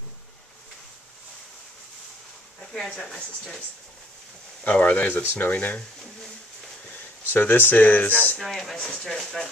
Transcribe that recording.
My parents are at my sister's. Oh, are they? Is it snowing there? Mm-hmm. So this is... It's not snowing at my sister's, but